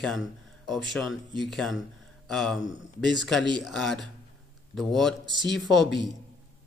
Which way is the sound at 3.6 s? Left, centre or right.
Centre.